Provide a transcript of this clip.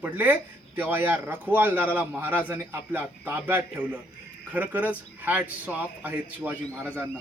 पडले तेव्हा या रखवालदाराला महाराजांनी आपल्या ताब्यात ठेवलं. खरखरच हॅट्स ऑफ आहेत शिवाजी महाराजांना.